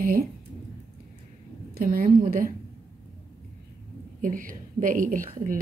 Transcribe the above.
اهي تمام. وده الباقي.